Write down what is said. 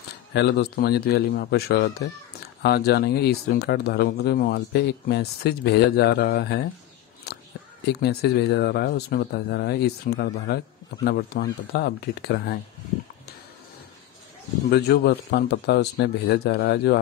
Hello दोस्तों, Manjeet valley में आपका स्वागत है। आज जानेंगे ई श्रम कार्ड धारकों के मोबाइल पे एक मैसेज भेजा जा रहा है। उसमें बताया जा रहा है ई श्रम कार्ड धारक अपना वर्तमान पता अपडेट कराएं। जो वर्तमान पता उसमें भेजा जा रहा है, जो।